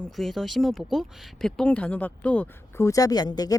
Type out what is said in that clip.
구해서 심어보고, 백봉 단호박도 교잡이 안 되게